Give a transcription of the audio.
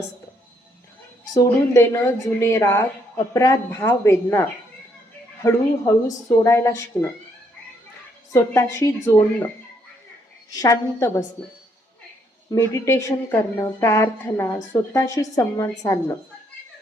असतं. सोडून देणं, जुने राग, अपराध भाव, वेदना हळूहळू सोडायला शिकणं, स्वतःशी जोडणं, शांत बसणं, मेडिटेशन करणं, प्रार्थना, स्वतःशी संवाद साधणं.